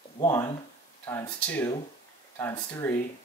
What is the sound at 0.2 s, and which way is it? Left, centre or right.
Speech, centre.